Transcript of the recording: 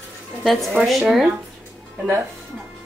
That's for sure. Enough.